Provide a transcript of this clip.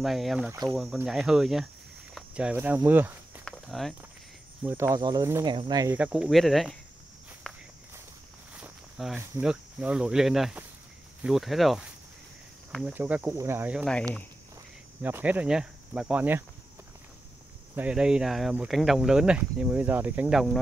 Nay em là câu con nhái hơi nhá. Trời vẫn đang mưa. Đấy. Mưa to gió lớn ngày hôm nay thì các cụ biết rồi đấy. Rồi, nước nó nổi lên đây, lụt hết rồi. Không biết chỗ các cụ nào chỗ này ngập hết rồi nhé bà con nhé. Đây ở đây là một cánh đồng lớn này, nhưng mà bây giờ thì cánh đồng nó.